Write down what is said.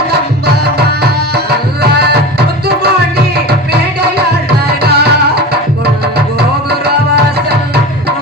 கம்பமா. முத்துமணி மேடையழகா, உன் கோபுரவாசல்.